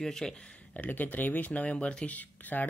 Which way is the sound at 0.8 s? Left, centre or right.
Left.